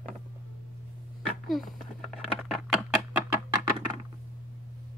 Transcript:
うん。